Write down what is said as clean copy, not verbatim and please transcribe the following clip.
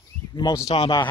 Most of the time about.